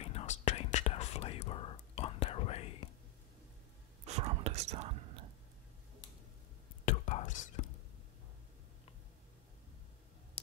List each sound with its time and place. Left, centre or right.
0.0 s whispering: left
4.0 s whispering: right
6.9 s whispering: left